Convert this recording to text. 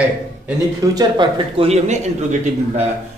है, यानी future perfect को ही हमने इंट्रोगेटिव में बनाया।